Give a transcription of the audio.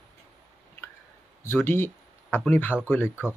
যদি আপুনি ভালকৈ লক্ষ্য